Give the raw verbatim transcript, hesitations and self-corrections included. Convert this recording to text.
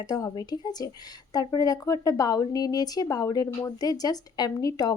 হবে, ঠিক আছে? তারপরে দেখো একটা বাউল নিয়ে নিয়েছি, বাউলের মধ্যে জাস্ট এমনি টক।